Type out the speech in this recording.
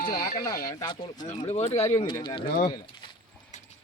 നമ്മൾ പോയിട്ട് കാര്യമൊന്നുമില്ല.